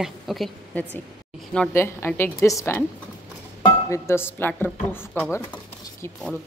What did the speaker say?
Yeah, okay, let's see. Not there. I'll take this pan with the splatterproof cover. Keep all of